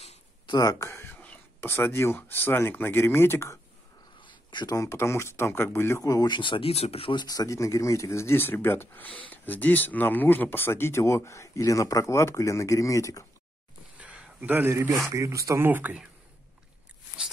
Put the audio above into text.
Так, посадил сальник на герметик. Что-то он, потому что там как бы легко очень садится, пришлось посадить на герметик. Здесь, ребят, здесь нам нужно посадить его или на прокладку, или на герметик. Далее, ребят, перед установкой.